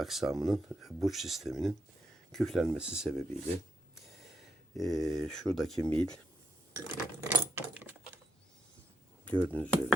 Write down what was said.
Aksamının burç sisteminin küflenmesi sebebiyle şuradaki mil gördüğünüz üzere.